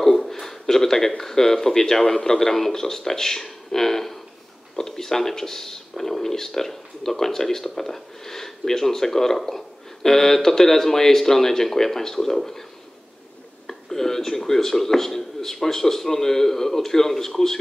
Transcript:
Żeby, tak jak powiedziałem, program mógł zostać podpisany przez panią minister do końca listopada bieżącego roku. To tyle z mojej strony. Dziękuję Państwu za uwagę. Dziękuję serdecznie. Z Państwa strony otwieram dyskusję.